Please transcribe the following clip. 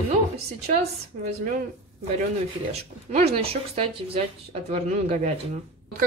Но сейчас возьмем вареную филешку. Можно еще, кстати, взять отварную говядину.